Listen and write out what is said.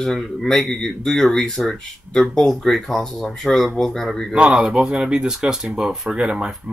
Do your research. They're both great consoles. I'm sure they're both gonna be good. No, they're both gonna be disgusting. But forget it. My